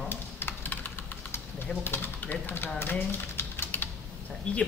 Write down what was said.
네, 해볼게요. let 한 다음에 자, 이게.